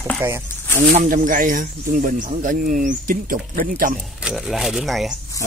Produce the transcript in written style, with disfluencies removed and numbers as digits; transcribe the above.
Cây anh? 500 cây hả? Trung bình khoảng cỡ 90 đến 100. Là thời điểm này á?